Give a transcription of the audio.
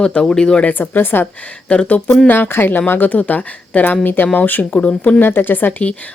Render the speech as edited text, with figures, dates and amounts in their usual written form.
होता उडीद वड्याचा प्रसाद, तर तो पुन्हा खायला मागत होता. तर आम्ही त्या मावशींकडून पुन्हा त्याच्यासाठी.